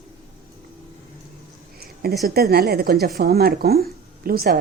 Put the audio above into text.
இது சுற்றுறதுனால இது கொஞ்சம் ஃபேர்மாக இருக்கும், லூஸாக.